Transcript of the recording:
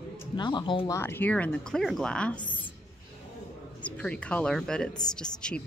Not a whole lot here in the clear glass. It's pretty color, but it's just cheap.